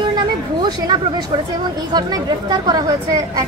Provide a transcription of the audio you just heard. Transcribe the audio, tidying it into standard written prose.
নামে ভুয়ো সেনা প্রবেশ করেছে এবং এই ঘটনায় গ্রেফতার করা হয়েছে।